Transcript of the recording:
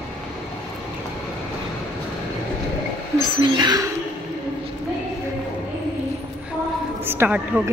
बिस्मिल्लाह, start हो गया।